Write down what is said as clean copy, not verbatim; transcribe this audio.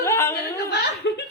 Meron ka ba?